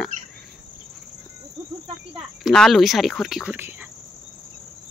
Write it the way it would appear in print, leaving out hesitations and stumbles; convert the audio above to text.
लाल हुई सारी खुरकी खुरकी।